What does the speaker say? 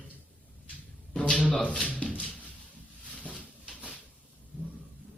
Проглядатися.